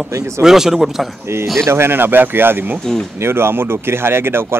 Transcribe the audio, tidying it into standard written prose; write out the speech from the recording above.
Thank you so Wĩra ũcio nĩguo ndutaga. Ĩĩ, ndĩrenda ũheane namba yaku ya thimũ nĩ ũndũ wa mũndũ ũkĩrĩ harĩa angĩenda gũkora.